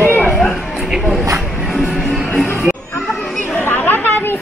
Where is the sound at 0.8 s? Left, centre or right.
Centre.